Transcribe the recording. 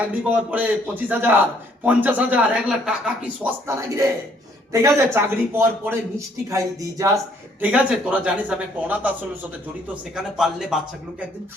চাকরি পাওয়ার পরে 25,000, 50,000, 1 লাখ টাকা কি সস্তা নাকি রে? ঠিক আছে, চাকরি পাওয়ার পরে মিষ্টি খাই দিয়ে যাস। ঠিক আছে, তোরা জানিস আমি একটা অনাথ আশ্রমের সাথে জড়িত, সেখানে পারলে বাচ্চাগুলোকে একদিন।